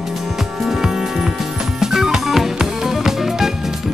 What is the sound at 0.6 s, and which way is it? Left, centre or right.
Music, centre.